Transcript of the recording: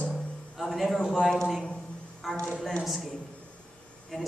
Of an ever-widening Arctic landscape. And